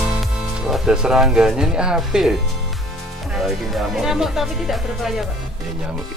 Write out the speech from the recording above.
Ada serangganya ini apa ya? Nah, ini nyamuk. Nyamuk tapi tidak berbahaya, Pak. Ini nyamuk.